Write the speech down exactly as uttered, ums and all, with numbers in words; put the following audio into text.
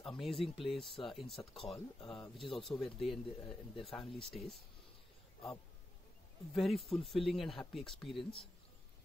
Amazing place uh, in Satkhol, uh, which is also where they and, the, uh, and their family stays. Uh, very fulfilling and happy experience.